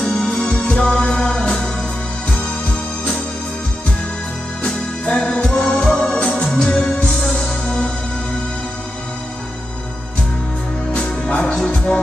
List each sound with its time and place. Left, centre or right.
0.0 s music: centre
4.6 s music: centre
10.9 s music: centre